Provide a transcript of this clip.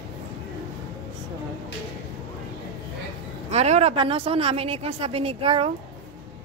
So, araw ra ba no? So, namin ni ko sa vinegar, oh.